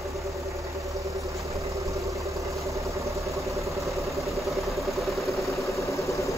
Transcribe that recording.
(no speech)